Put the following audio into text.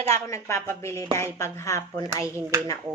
Ako nagpapabili dahil paghapon ay hindi na.